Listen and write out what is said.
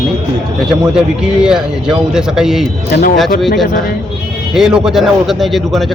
त्याच्यामुळे त्या विकी जेव्हा उद्या सकाळी येईल त्याच त्यांना ओळखत नाही का वेळी त्यांना सर हे? हे लोक त्यांना ओळखत नाही जे दुकानाच्या.